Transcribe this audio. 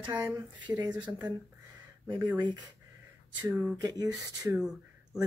Time, a few days or something, maybe a week, to get used to living.